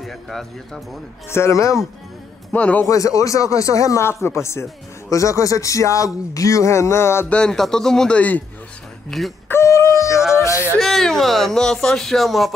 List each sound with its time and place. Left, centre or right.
0.0 s speech: centre
1.3 s speech: left
2.5 s a man's voice: centre
2.9 s speech: left
7.2 s speech: centre
8.2 s a man's voice: left
9.1 s speech: centre
9.5 s a sound: left
10.1 s a sound: centre
10.4 s a sound: left
10.8 s speech: centre